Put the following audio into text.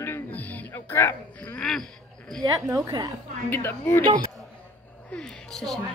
No cap. Yep, no cap. Get that booty. Such an